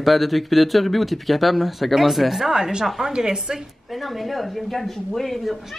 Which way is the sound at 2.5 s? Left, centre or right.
Right.